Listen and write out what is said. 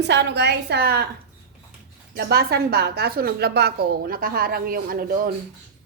Sa ano guys, sa labasan ba? Kaso naglaba ko, nakaharang yung ano doon.